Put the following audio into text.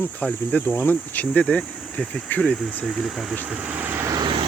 Kalbinde, doğanın içinde de tefekkür edin sevgili kardeşlerim.